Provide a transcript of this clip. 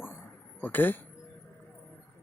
Ok.